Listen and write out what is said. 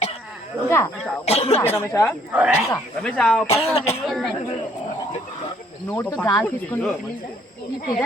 ఇంకా. రమేషా, రమేషా, పక్కన చెయ్యి. నోటితో గాలి తీసుకుని.